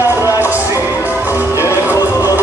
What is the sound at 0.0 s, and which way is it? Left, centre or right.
Music, left.